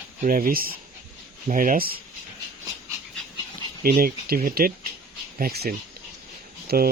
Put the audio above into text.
Rabies virus inactivated vaccine. তো।